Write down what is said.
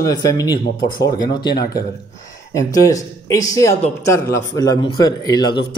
El feminismo, por favor, que no tiene nada que ver. Entonces, ese adoptar la mujer, el adoptar.